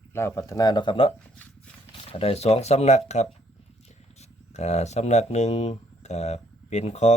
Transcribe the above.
ลาวพัฒนาเนาะครับเนาะ ก็ได้สองสำนักครับ ก็สำนักหนึ่งก็เป็นของ